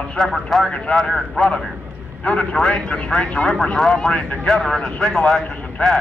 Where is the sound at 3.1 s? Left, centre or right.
Left.